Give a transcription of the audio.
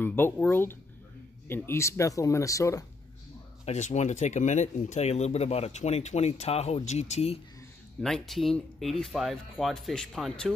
Boat World in East Bethel, Minnesota. I just wanted to take a minute and tell you a little bit about a 2020 Tahoe GT 1985 Quadfish pontoon.